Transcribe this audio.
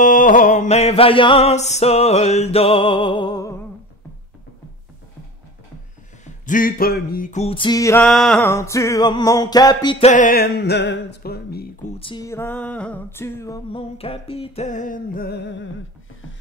Un vaillant soldat. Du premier coup tirant, tu as mon capitaine. Du premier coup tirant, tu as mon capitaine.